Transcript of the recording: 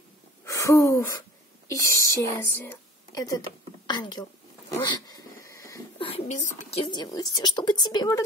Фуф, исчез этот ангел. Беззубики, сделаю все, чтобы тебе.